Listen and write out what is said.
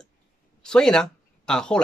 所以呢，后来。